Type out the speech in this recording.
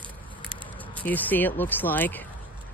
You see, it looks like.